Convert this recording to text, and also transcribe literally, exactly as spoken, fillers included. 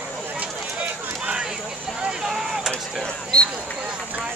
Nice tackle.